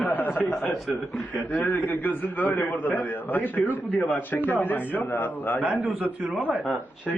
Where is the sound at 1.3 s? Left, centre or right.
Left.